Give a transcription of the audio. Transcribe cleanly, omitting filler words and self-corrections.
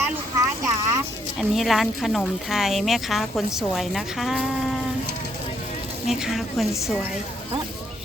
ลูกค้าจ๋า อันนี้ร้านขนมไทยแม่ค้าคนสวยนะคะ แม่ค้าคนสวย